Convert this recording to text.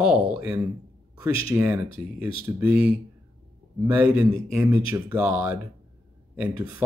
Call in Christianity is to be made in the image of God and to